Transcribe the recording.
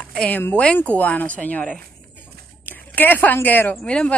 En buen cubano, señores. ¡Qué fanguero! Miren.